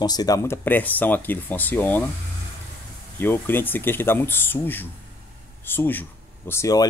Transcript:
Você dá muita pressão aqui, ele funciona. E o cliente se queixa que está muito sujo. Sujo. Você olha.